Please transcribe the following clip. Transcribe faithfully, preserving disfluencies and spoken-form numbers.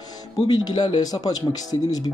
Bu bilgilerle hesap açmak istediğiniz bir